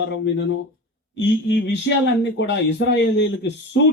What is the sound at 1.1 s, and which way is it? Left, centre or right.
Speech, left.